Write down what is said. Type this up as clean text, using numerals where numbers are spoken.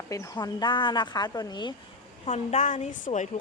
เป็น Honda นะคะตัวนี้ Honda นี่สวยทุก